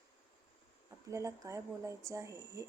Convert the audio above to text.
आपल्याला काय बोलायचं आहे हे.